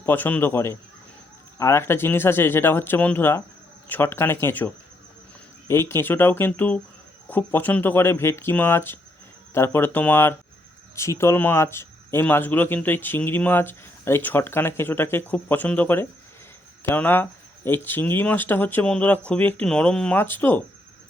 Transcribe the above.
পছন্দ করে। আর একটা জিনিস আছে, যেটা হচ্ছে বন্ধুরা ছটকানে কেঁচো। এই কেঁচোটাও কিন্তু খুব পছন্দ করে ভেটকি মাছ, তারপরে তোমার চিতল মাছ। এই মাছগুলো কিন্তু এই চিংড়ি মাছ আর এই ছটকানে কেঁচোটাকে খুব পছন্দ করে। কেননা এই চিংড়ি মাছটা হচ্ছে বন্ধুরা খুবই একটি নরম মাছ তো।